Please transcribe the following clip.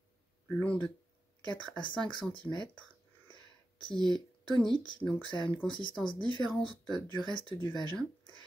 long de 4 à 5 cm, qui est tonique, donc ça a une consistance différente du reste du vagin.